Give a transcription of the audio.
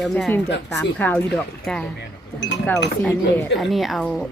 ดี๋ยวแม่พิมพ์จะตามข่าวอยู่ดอก จ้า 948 อันนี้เอา